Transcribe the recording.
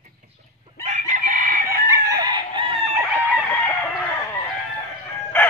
(no speech)